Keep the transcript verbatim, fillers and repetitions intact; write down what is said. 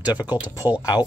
Difficult to pull out.